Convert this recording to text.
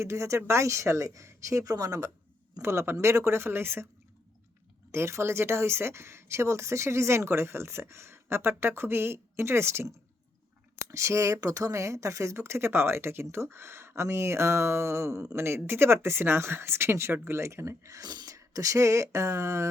2022 সালে সেই প্রমাণ আবার পোলাপান বেরও করে ফেলাইছে। তো এর ফলে যেটা হয়েছে, সে বলতেছে সে রিজাইন করে ফেলছে। ব্যাপারটা খুবই ইন্টারেস্টিং। সে প্রথমে তার ফেসবুক থেকে পাওয়া, এটা কিন্তু আমি মানে দিতে পারতেছি না স্ক্রিনশটগুলো এখানে। তো সে